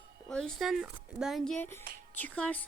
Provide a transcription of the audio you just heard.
O yüzden bence çıkarsa.